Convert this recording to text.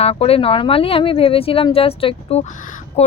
করে নর্মালি আমি ভেবেছিলাম জাস্ট একটু।